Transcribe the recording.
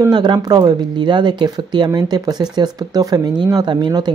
Una gran probabilidad de que efectivamente pues este aspecto femenino también lo tengamos.